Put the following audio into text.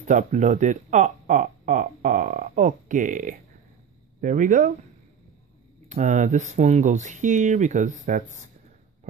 Uploaded. Okay. There we go. This one goes here because that's